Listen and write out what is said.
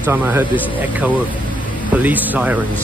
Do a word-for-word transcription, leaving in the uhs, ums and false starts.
Time I heard this echo of police sirens.